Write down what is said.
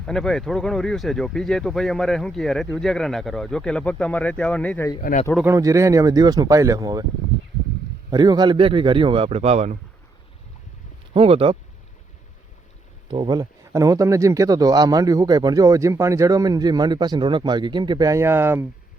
અને ભાઈ થોડું ઘણું રહ્યું છે, જો પી જાય તો ભાઈ અમારે શું કે રેતી ઉજાગરા ના કરવા. જો કે લગભગ તો અમારે રેતી આવવાનું નહીં થાય. અને આ થોડું ઘણું જે રહે ને અમે દિવસનું પાઈ લેવું. હવે રહ્યું ખાલી 2 વીઘા રહ્યું હવે આપણે પાવાનું. શું કહો તો ભલે. અને હું તમને જેમ કહેતો હતો, આ માંડવી હુકાય, પણ જો હવે જીમ પાણી જડવા માંડ્યું, જે માંડવી પાસે રોનકમાં આવી ગઈ, કેમ કે ભાઈ અહીંયા.